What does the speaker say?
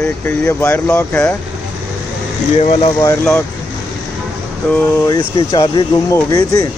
एक ये wire lock है, ये वाला वायर लॉक, तो इसकी चाबी गुम हो गई थी।